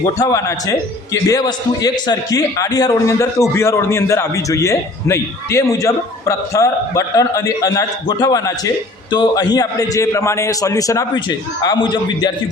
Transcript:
ગોઠવવાના છે કે બે વસ્તુ એક સરખી આડી હરોળની અંદર કે ઊભી હરોળની અંદર આવવી જોઈએ નહીં. તે મુજબ પથ્થર, બટન અને અનાજ ગોઠવવાના છે. તો અહીં આપણે જે પ્રમાણે સોલ્યુશન આપ્યું છે, આ મુજબ વિદ્યાર્થી.